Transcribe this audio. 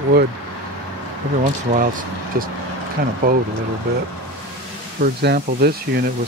Wood, every once in a while, it's just kind of bowed a little bit. For example, this unit was